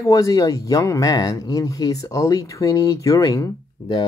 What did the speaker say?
Was a young man in his early 20s during the